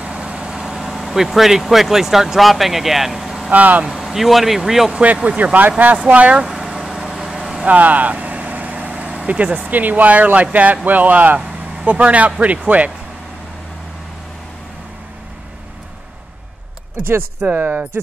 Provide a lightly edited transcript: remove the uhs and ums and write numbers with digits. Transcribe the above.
We pretty quickly start dropping again. You want to be real quick with your bypass wire, because a skinny wire like that will burn out pretty quick. Just